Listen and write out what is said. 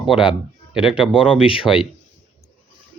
অপরাধ, এটা একটা বড় বিষয়।